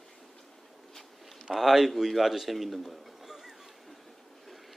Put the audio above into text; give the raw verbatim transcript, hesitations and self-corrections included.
아이고, 이거 아주 재밌는 거예요.